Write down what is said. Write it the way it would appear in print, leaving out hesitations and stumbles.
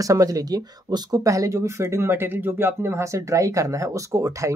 समझ लीजिए, उसको पहले जो भी फीडिंग मटेरियल जो भी आपने वहां से ड्राई करना है उसको उठाएंगे।